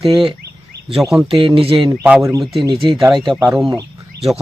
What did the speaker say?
যখন তে নিজে পাওয়ের মধ্যে নিজেই দাঁড়াইতে পারো, যখন।